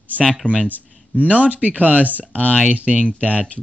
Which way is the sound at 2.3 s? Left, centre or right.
Left.